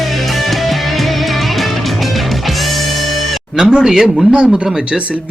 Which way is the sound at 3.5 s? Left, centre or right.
Centre.